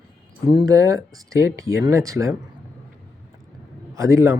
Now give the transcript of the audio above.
இந்த ஸ்டேட் என்ஹெச்சில் அது இல்லாமல்.